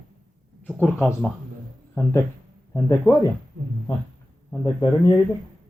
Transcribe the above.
Çukur kazma. Hendek. Hendek var ya. Hendeklerin yeridir.